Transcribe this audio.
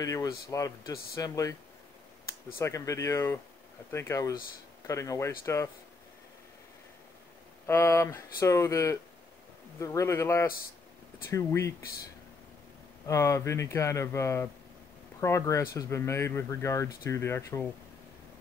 Video was a lot of disassembly. The second video, I think I was cutting away stuff. So the last 2 weeks of any kind of progress has been made with regards to the actual